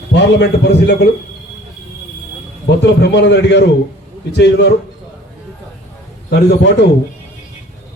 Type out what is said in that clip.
Parliament పరిశీలకులు బత్తుల బ్రహ్మానంద రెడ్డి గారు ఇచ్చేయున్నారు. దానితో పాటు.